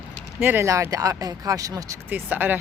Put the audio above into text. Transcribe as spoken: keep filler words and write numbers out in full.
Nerelerde karşıma çıktıysa araştırdım.